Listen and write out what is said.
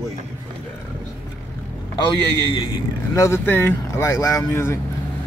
Oh, yeah. Another thing, I like loud music.